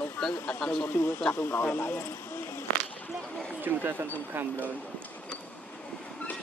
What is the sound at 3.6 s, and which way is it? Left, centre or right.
Speech, right.